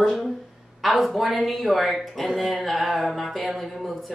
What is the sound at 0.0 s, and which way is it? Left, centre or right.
Speech, centre.